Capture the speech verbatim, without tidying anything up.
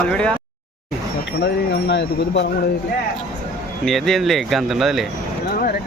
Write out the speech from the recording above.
విడిగా. ఎట్లుండదు, ఎద్దు కొద్ది బలం కూడా ఇది. నీ ఎద్దు ఏందిలే, గంత ఉండదులే.